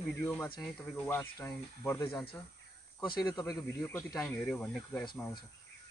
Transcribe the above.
भिडियोमा चाहिँ तपाईँको वाच टाइम बढ्दै जान्छ, कसैले तपाईँको भिडियो कति टाइम हेऱ्यो भन्ने कुरा यसमा आउँछ।